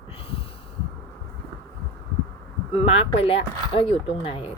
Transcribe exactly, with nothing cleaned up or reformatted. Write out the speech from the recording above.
Mark ไว้แล้วว่าอยู่ตรงไหน